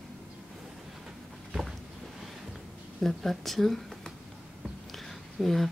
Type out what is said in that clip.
La pâte.